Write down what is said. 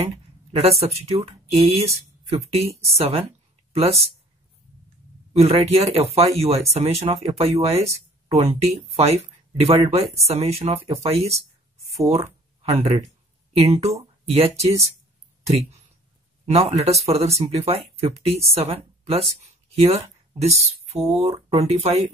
Let us substitute. A is 57 plus, we'll write here FIUI, summation of FIUI is 25 divided by summation of FI is 400 into H is 3. Now let us further simplify. 57 plus here this 425